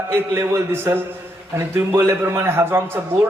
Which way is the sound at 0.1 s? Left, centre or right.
Right.